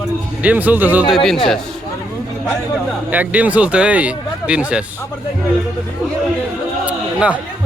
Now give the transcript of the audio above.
ডিম চলতে চলতে দিন শেষ, এক ডিম চলতে এই দিন শেষ না।